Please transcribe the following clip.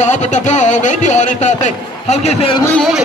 वहां पर टकराव हो गई थी और इस तरह से हल्के से एल्बोइंग हो गई।